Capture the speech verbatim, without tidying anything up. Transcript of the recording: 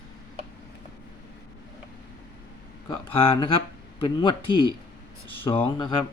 ก็ผ่านนะครับเป็นงวดที่ สองนะครับ